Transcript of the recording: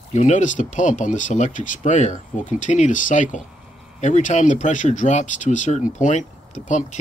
You'll notice the pump on this electric sprayer will continue to cycle. Every time the pressure drops to a certain point, the pump